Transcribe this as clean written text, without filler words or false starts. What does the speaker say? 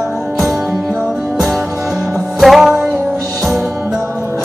I can be honest. I thought you should know.